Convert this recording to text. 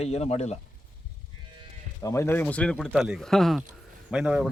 ಏನೂ ಮಾಡಿಲ್ಲ. ಆ ಮೈನವಿ ಮುಸ್ಲಿನ ಕುಡಿತಾ ಅಲ್ಲಿ ಈಗ. ಹಾಂ. ಮೈನವಿ.